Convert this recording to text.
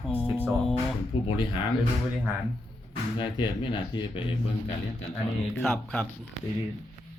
12 เป็นผู้บริหาร เป็นผู้บริหาร นายเทศมีหน้าที่ไปเบิ่งการเรียนการสอน อันนี้ ครับครับ ที่